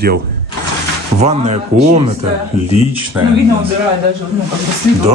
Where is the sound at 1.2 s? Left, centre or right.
Centre.